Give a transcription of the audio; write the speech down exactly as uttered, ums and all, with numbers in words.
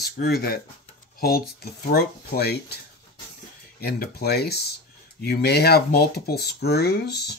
Screw that holds the throat plate into place. You may have multiple screws.